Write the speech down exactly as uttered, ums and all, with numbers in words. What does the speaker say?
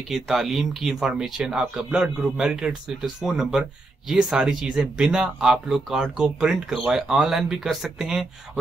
की तालीम की इंफॉर्मेशन, आपका blood group, marital status, phone number, ये सारी चीजें बिना आप लोग कार्ड को प्रिंट करवाए ऑनलाइन भी कर सकते हैं। और।